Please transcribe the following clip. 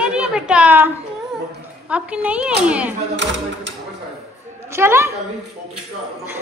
नहीं है बेटा, आपकी नहीं है ये। चले।